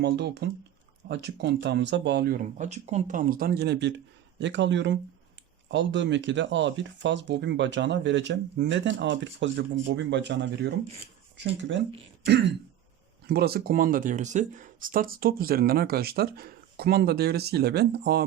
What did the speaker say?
Normalde open açık kontağımıza bağlıyorum. Açık kontağımızdan yine bir ek alıyorum. Aldığım eki de A1 faz bobin bacağına vereceğim. Neden A1 faz bobin bacağına veriyorum? Çünkü ben burası kumanda devresi. Start stop üzerinden arkadaşlar, kumanda devresiyle ben A